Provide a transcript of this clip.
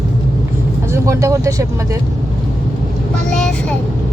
अजून कोणत्या कोणत्या शेपमध्ये आहेत? मला.